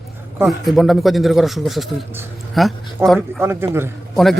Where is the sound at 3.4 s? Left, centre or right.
Centre.